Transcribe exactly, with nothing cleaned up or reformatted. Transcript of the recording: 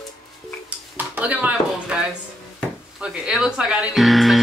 Look at my bowls, guys. Look, it looks like I didn't even touch.